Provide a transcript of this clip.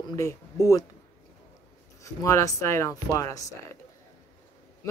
Deh, both mother side and father side.